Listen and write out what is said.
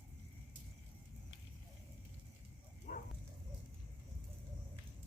(no speech)